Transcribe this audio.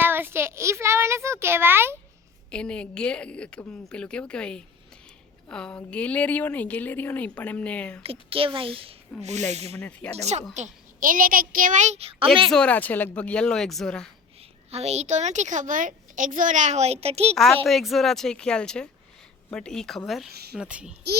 Flower છે. એ ફ્લાવરને શું કહેવાય? એને પેલું કેવું કહેવાય, ગેલેરીઓ નહીં, ગેલેરીઓ નહીં, પણ એમને કંઈક કહેવાય. ભૂલાઈ ગયું, મને નથી યાદ આવતું. ઓકે, એને કંઈક કહેવાય. અમે એક્ઝોરા છે લગભગ, યલો એક્ઝોરા. હવે એ તો નથી ખબર. એક્ઝોરા હોય તો ઠીક છે. આ તો એક્ઝોરા છે એ ખ્યાલ છે, બટ એ ખબર નથી. ઈ.